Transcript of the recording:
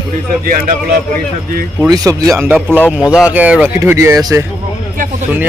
পুৰি চব্জি, আণ্ডা পোলাও, পুৰি চব্জি। পুৰি চব্জি, আণ্ডা পোলাও মজাকৈ ৰাখি থৈ দিয়া আছে, ধুনীয়া।